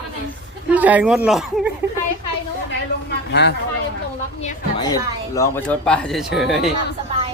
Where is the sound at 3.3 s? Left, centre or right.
Left.